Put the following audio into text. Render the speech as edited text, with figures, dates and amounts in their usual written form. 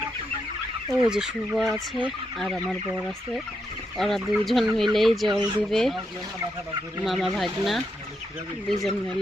ওই যে শুভ আছে আর আমার বর আছে, ওরা দুইজন মিলেই জল দিবে, মামা ভাগনা দুইজন মিলে।